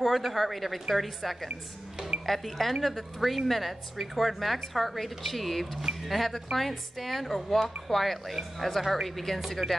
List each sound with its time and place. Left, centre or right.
0.0 s a woman's voice: centre
9.6 s a woman's voice: right